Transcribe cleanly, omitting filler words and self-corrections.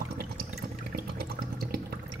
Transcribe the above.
(no speech)